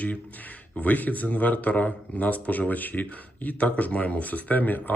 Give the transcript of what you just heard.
Вихід з інвертора на споживачі, і також маємо в системі.